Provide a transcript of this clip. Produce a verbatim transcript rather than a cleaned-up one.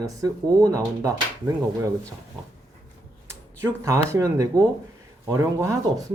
오 나온다는 거고요. 그쵸? 어. 쭉 다 하시면 되고 어려운 거 하나도 없습니다.